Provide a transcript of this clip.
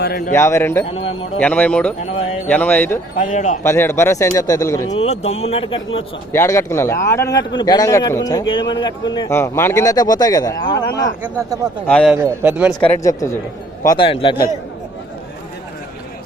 52 83 85 17. 17. భరోసా ఏం చెప్తా ఎద్దుల గురించి? దమ్మున్నాడు కట్టుకునొచ్చు. ఏడ కట్టుకున్నా? ఆడని కట్టుకుని, ఏడని కట్టుకునొచ్చా? గేదెమని కట్టుకుని. మన కింద అయితే పోతాయి కదా. అదే అదే పెద్ద మనిషి కరెక్ట్ చెప్తా చూడు, పోతాయండి అట్లా.